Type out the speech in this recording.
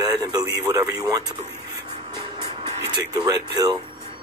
Bed and believe whatever you want to believe. You take the red pill.